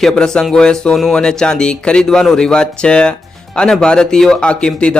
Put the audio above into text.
પ્રસંગોએ સોનું અને ચાંદી ખરીદવાનો રિવાજ છે અને ભારતીયો આ કિંમતી.